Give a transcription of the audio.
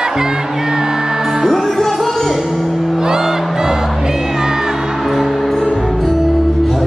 Lebih keras lagi.